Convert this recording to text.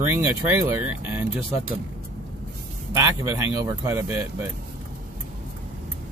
Bring a trailer and just let the back of it hang over quite a bit, but.